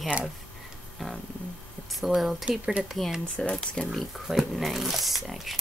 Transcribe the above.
Have. It's a little tapered at the end, so that's going to be quite nice, actually.